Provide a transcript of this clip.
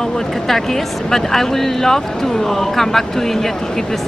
What Kathak is, but I would love to come back to India to keep.